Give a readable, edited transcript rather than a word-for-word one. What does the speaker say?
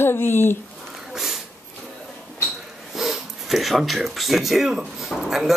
Heavy. Fish on chips. YouTube, I'm going.